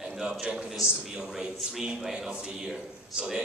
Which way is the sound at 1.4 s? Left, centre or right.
Centre.